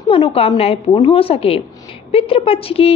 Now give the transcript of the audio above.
मनोकामनाएं पूर्ण हो सके। पितृपक्ष की।